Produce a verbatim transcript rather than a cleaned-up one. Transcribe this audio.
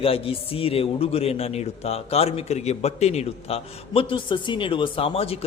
ಗಾಗಿ ಸೀರೆ ಉಡುಗೊರೆಯನ್ನ ನೀಡುತ್ತಾ, ಕಾರ್ಮಿಕರಿಗೆ ಬಟ್ಟೆ ನೀಡುತ್ತಾ ಮತ್ತು ಸಸಿ ನೆಡುವ ಸಾಮಾಜಿಕ.